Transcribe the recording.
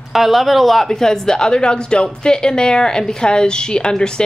I love it a lot because the other dogs don't fit in there and because she understands.